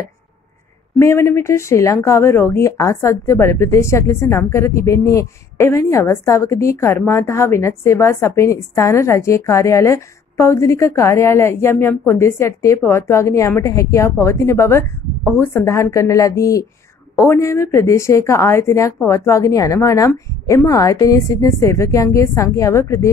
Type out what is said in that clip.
මේ වන විට ශ්‍රී ලංකාව රෝගී ආසාදිත බල ප්‍රදේශයක් ලෙස නම් කර තිබෙන්නේ. එවැනි අවස්ථාවකදී කර්මාන්ත හා වෙනත් සේවා සපයන ස්ථාන, රජයේ කාර්යාල, පෞද්ගලික කාර්යාල යම් යම් කොන්දේසි යටතේ පවත්වාගෙන යාමට හැකියාව පවතින බව ඔහු සඳහන් කරන ලදී. ඕනෑම ප්‍රදේශයක ආයතනයක් පවත්වාගෙන යනවා නම් එම ආයතනයේ සිටින සේවකයන්ගේ සංඛ්‍යාව ප්‍රදේශ.